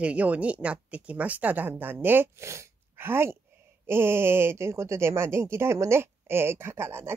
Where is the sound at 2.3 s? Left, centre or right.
Right.